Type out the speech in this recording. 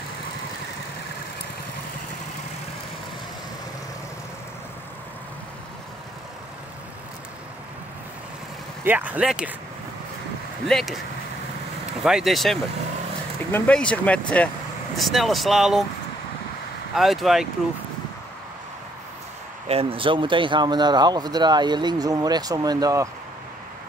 Ja, lekker. Lekker. 5 december. Ik ben bezig met de snelle slalom. Uitwijkproef. En zometeen gaan we naar de halve draaien, linksom, rechtsom en daar.